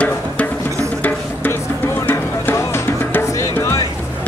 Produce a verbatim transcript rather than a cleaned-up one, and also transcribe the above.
Just corner, zehn, nine.